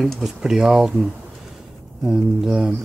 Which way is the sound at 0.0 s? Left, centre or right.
Centre.